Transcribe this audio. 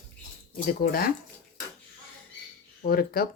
இது கூட 1 கப்.